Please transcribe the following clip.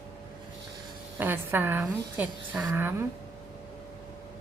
83 73